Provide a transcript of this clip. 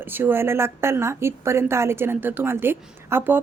शिवायला लागताल ना, इथपर्यंत आल्याच्या नंतर तुम्हाला ते आपोआप.